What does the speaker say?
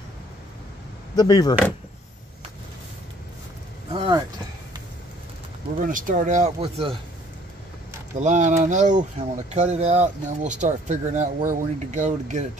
The Beaver. All right, we're going to start out with the line I know. I'm going to cut it out, and then we'll start figuring out where we need to go to get it.